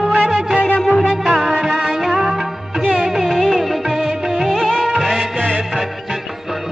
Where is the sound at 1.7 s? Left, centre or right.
Centre.